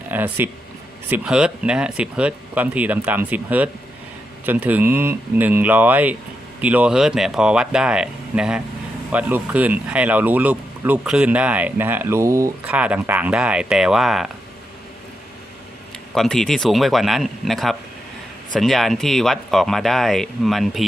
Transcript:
10 เฮิรตซ์นะฮะ10 เฮิรตซ์ความถี่ต่ำๆ10 เฮิรตซ์ จนถึง 100 กิโลเฮิรตซ์เนี่ยพอวัดได้นะฮะวัดรูปคลื่นให้เรารู้รูปคลื่นได้นะฮะรู้ค่าต่างๆได้ แต่ว่า ความถี่ที่สูงไปกว่านั้นนะครับ สัญญาณที่วัดออกมาได้มันเพี